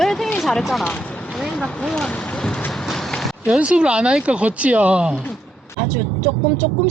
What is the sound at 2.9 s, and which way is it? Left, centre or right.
Clip-clop, centre.